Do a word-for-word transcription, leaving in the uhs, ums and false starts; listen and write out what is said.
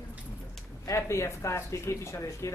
E P F Kft. Képviselőjét kérem.